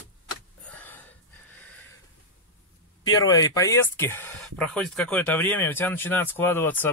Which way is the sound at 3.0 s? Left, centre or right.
Centre.